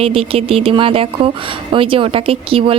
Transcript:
এদিকে দিদিমা দেখো ওই যে ওটাকে কি বলে।